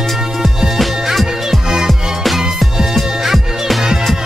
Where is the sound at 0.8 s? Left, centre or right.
Centre.